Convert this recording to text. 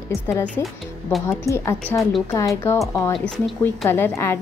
इस तरह से बहुत ही अच्छा लुक आएगा और इसमें कोई कलर ऐड।